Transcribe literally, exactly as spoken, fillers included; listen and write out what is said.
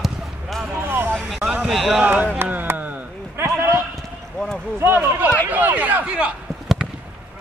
Bravo! Buona fu. Solo! Tira, tira!